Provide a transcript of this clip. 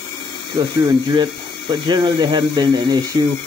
go through and drip, but generally they haven't been an issue.